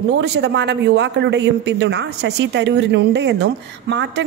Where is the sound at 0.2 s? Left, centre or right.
Right.